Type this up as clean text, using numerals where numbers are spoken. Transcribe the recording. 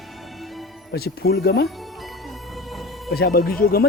પછી ફૂલ ગમે? પછી આ બગીચો ગમે?